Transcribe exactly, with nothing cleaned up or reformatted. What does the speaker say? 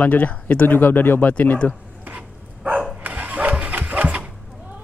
Lanjut ya, itu juga udah diobatin itu.